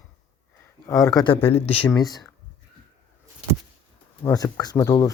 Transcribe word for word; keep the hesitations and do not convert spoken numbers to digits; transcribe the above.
Arka tepeli dişimiz. Nasip kısmet olur.